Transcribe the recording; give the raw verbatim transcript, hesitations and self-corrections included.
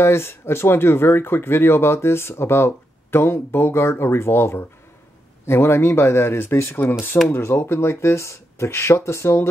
Guys, I just want to do a very quick video about this, about don't Bogart a revolver. And what I mean by that is basically when the cylinder's open like this, to shut the cylinder,